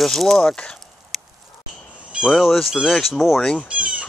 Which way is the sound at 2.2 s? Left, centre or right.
Centre.